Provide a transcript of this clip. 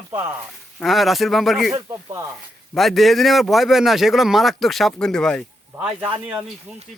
হ্যাঁ, রাসেল বাম্পার কি ভাই? দেহে দিনে আবার ভয় পায় না, সেগুলো মারাত্মক সাপ কিন্তু ভাই। ভাই জানি, আমি শুনছি।